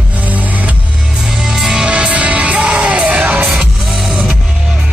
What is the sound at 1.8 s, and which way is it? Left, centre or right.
Music, right.